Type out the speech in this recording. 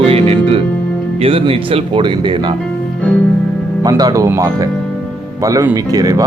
என்று எதிர்நீச்சல் போடுகின்றேனா? மன்றாடுவோமாக. வல்லமை மிக்க இறைவா,